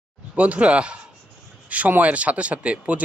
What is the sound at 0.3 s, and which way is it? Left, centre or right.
Speech, right.